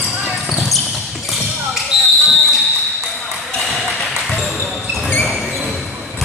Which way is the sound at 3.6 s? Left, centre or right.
Centre.